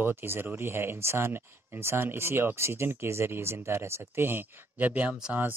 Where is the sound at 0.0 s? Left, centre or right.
Right.